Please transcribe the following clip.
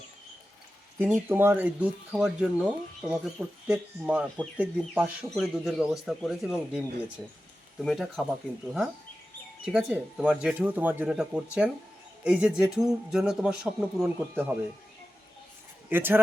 তিনি তোমার এই দুধ খাওয়ার জন্য তোমাকে প্রত্যেক দিন 500 করে দুধের ব্যবস্থা করেছে এবং ডিম দিয়েছে। তুমি এটা খাবা কিন্তু, হ্যাঁ, ঠিক আছে? তোমার জেঠু তোমার জন্য এটা করছেন। এই যে জেঠুর জন্য তোমার স্বপ্ন পূরণ করতে হবে। এছাড়া।